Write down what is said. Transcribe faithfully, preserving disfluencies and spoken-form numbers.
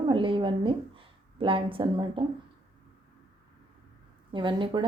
మళ్ళీ ఇవన్నీ ప్లాంట్స్ అన్నమాట. ఇవన్నీ కూడా.